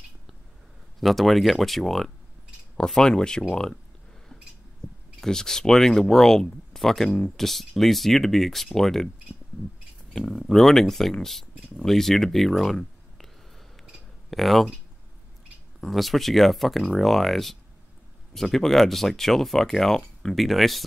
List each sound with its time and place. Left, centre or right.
1.0 s speech: centre
5.2 s speech: centre
7.1 s speech: left
7.3 s speech: centre
10.1 s speech: centre
14.3 s speech: centre
15.8 s speech: centre